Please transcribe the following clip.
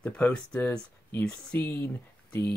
the posters, you've seen the